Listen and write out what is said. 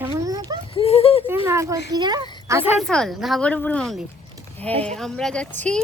না কি যেন আসানসোল ঘাগরবুড়ি মন্দির। হ্যাঁ, আমরা যাচ্ছি।